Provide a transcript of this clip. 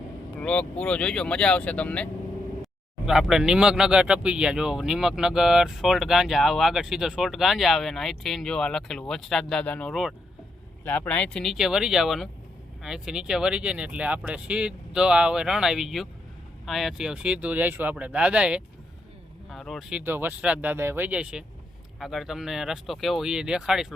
Blog પૂરો જોઈજો, મજા આવશે તમને. તો આપણે નિમકનગર ટપી ગયા. જો નિમકનગર સોલ્ટ ગાંજા આવું આગળ સીધો સોલ્ટ ગાંજા આવે ને અહીંથી જો આ લખેલું વછરાજ દાદાનો રોડ. એટલે આપણે અહીંથી નીચે વરી જવાનું. અહીંથી નીચે વરી જઈને એટલે આપણે સીધો આ હવે રણ આવી ગયું. અહીંયાથી હવે સીધું જઈશું આપણે દાદાએ. આ રોડ સીધો વછરાજ દાદાએ વહી જાય છે. આગળ તમને રસ્તો કેવો એ દેખાડીશ.